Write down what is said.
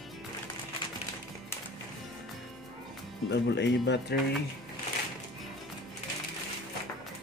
Double A battery.